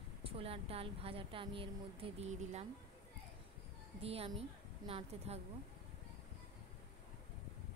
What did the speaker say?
ছোলার ডাল ভাজাটা আমি এর মধ্যে দিয়ে দিলাম, দিয়ে আমি নাড়তে থাকবো।